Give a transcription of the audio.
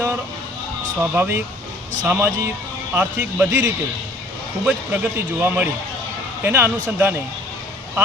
સ્વાભાવિક, સામાજિક, આર્થિક બધી રીતે ખૂબ જ પ્રગતિ જોવા મળી. એના અનુસંધાને.